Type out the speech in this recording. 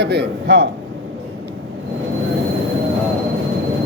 হ্যাঁ।